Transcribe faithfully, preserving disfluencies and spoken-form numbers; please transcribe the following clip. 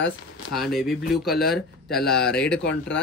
हा navy blue colour, त्याला red contrast.